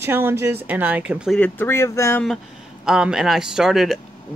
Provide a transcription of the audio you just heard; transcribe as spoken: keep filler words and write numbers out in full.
Challenges, and I completed three of them. Um, and I started